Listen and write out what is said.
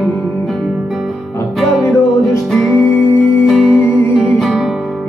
A kad mi dođeš ti.